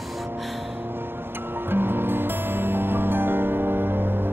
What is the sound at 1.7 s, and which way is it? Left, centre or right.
Music, right.